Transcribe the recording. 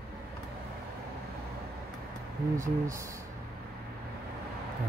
This is.